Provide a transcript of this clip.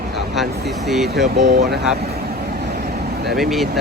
3,000 ซีซีเทอร์โบนะครับ แต่ไม่มีอินเต